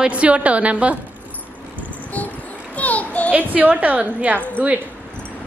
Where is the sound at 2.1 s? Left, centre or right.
Left.